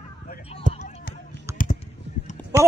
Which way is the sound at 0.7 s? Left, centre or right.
Left.